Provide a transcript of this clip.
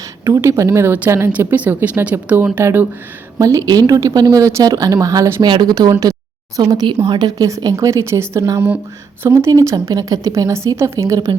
Duty పని మీద వచ్చానని చెప్పి శివకృష్ణ చెప్తూ ఉంటాడు. మళ్ళీ ఏం డ్యూటీ పని మీద వచ్చారు అని మహాలక్ష్మి అడుగుతూ ఉంటుంది. సుమతి murder case enquiry చేస్తున్నాము. సుమతిని చంపిన కత్తిపైన సీత ఫింగర్ ప్రింట్.